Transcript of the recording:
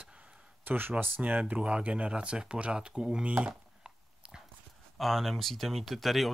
což vlastně druhá generace v pořádku umí. A nemusíte mít tedy.